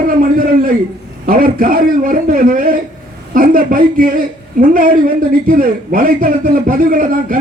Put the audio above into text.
மனிதர் இல்லை. அவர் காரில் வரும்போது அந்த பைக்கு முன்னாடி வந்து நிக்குது. வலைத்தளத்தில் பதிவுகளை நான்.